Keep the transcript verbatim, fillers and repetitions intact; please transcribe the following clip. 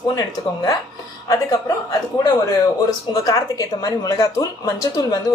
Spoon எடுத்துக்கோங்க. அதுக்கப்புறம் அது கூட ஒரு ஒரு உங்கள் காரத்துக்கு ஏற்ற மாதிரி மிளகாத்தூள், மஞ்சத்தூள் வந்து.